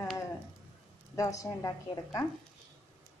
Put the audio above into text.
ദോശ ഉണ്ടാക്കിയെടുക്കാം.